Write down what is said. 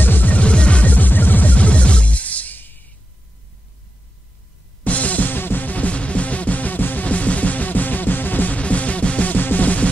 (no speech)